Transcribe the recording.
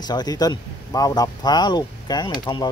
Sợi thủy tinh bao đập phá luôn, cán này không bao.